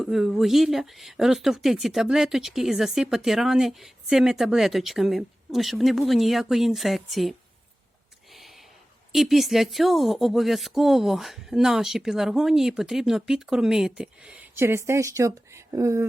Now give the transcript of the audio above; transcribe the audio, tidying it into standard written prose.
Вугілля, розтовкти ці таблеточки і засипати рани цими таблеточками, щоб не було ніякої інфекції. І після цього обов'язково наші пеларгонії потрібно підкормити через те, щоб